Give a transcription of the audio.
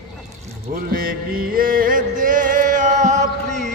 ভুলে গিয়ে দেয়া।